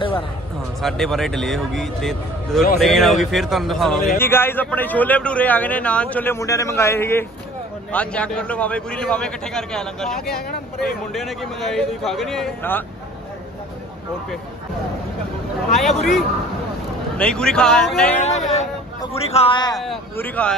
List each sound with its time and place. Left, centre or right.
0.7 s a man's voice: centre
15.8 s a man's voice: centre
17.2 s a man's voice: centre
18.1 s a man's voice: left
19.8 s a man's voice: centre